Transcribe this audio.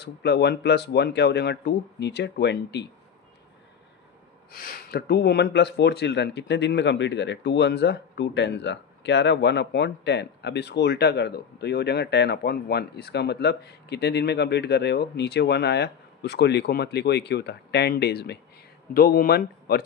1 plus 1 क्या हो जाएगा 2, नीचे 20। तो 2 women plus 4 children कितने दिन में कंप्लीट करें, 2 1 ज़ा 2 10 ज़ा, क्या आ रहा है 1/10। अब इसको उल्टा कर दो तो ये हो जाएगा 10/1। इसका मतलब कितने दिन में कंप्लीट कर रहे हो, नीचे 1 आया उसको लिखो मत लिखो एक ही होता, 10 डेज में। 2 वुमन और